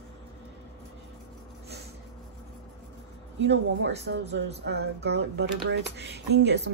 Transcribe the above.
You know, Walmart sells those garlic butter breads. You can get some.